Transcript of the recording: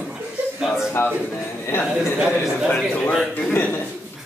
Bought her house and then, yeah, put it to work.